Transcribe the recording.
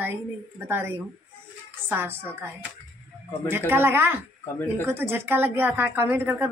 ही नहीं बता रही हूँ, 700 का है। झटका लगा इनको तो, झटका लग गया था। कमेंट कर।